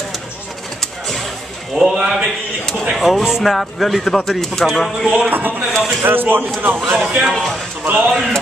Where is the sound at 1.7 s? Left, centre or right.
Centre.